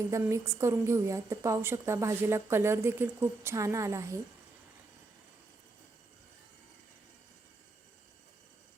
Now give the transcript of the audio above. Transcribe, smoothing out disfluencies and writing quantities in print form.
एकदा मिक्स करून घेऊया. तर पाहू शकता भाजीला कलर देखील खूप छान आला आहे.